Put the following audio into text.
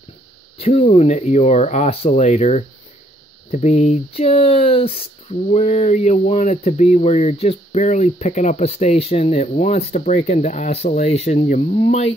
Tune your oscillator to be just where you want it to be, where you're just barely picking up a station. It wants to break into oscillation. You might